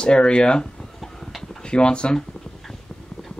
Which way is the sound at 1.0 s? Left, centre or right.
Centre.